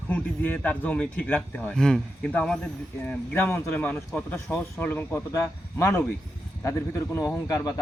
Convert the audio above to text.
খুঁটি দিয়ে তার জমি ঠিক রাখতে হয়। কিন্তু আমাদের গ্রাম অঞ্চলের মানুষ কতটা সহজ সরল এবং কতটা মানবিক, তাদের ভিতরে কোনো অহংকার বা।